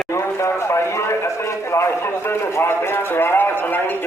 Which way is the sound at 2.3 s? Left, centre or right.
Left.